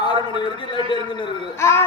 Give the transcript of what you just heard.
6 மணி வரைக்கும் லைட் எரிஞ்சுன்னு இருக்குது.